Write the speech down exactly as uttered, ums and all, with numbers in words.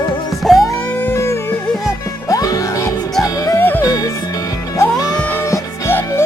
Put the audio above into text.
Hey, oh, it's good news. Oh, it's good.